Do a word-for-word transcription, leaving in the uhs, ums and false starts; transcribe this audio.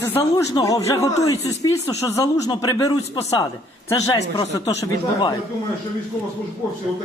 Залужного вже готують суспільство, що Залужного приберуть з посади. Це жесть просто то, що відбувається. Я думаю, що військовослужбовці.